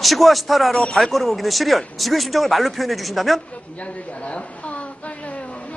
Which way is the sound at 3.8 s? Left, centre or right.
Left.